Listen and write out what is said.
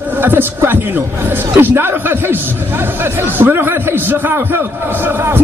A tasekkart-inu. Ijj n nhar ruḥeɣ ad ḥijjeɣ. Umi ruḥeɣ ad ḥijjeɣ, ruḥeɣ.